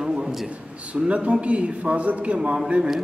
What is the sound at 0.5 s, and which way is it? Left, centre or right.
A man's voice, right.